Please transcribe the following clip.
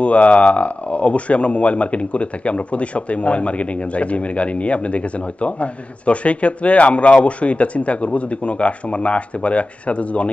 অবশ্যই আমরা mobile marketing করে থাকি। আমরা প্রতি সপ্তাহে মোবাইল মার্কেটিং এ যাই জিএমের গাড়ি নিয়ে, আপনি দেখেছেন হয়তো। তো সেই ক্ষেত্রে আমরা অবশ্যই এটা চিন্তা করব, যদি কোনো কাস্টমার না আসতে পারে, একসাথে যদি অনেক।